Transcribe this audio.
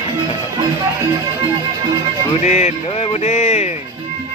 Budin, oi Budin.